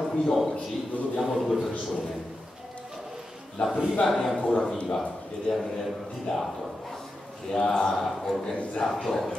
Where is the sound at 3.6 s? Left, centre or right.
Left.